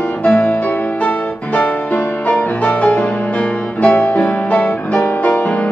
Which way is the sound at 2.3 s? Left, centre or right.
Left.